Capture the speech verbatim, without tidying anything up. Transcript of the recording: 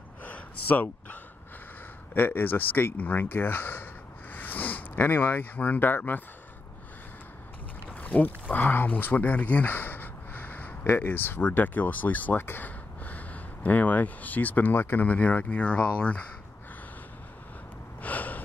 So, it is a skating rink, yeah. Anyway, we're in Dartmouth. Oh, I almost went down again. It is ridiculously slick. Anyway, she's been licking them in here. I can hear her hollering.